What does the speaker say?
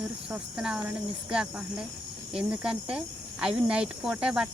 మీరు చూస్తూనే ఉండండి, మిస్ కాకుండా. ఎందుకంటే అవి నైట్ పూటే.